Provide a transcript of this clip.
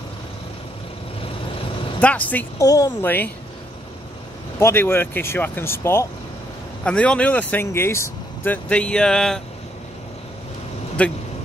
That's the only bodywork issue I can spot. And the only other thing is that the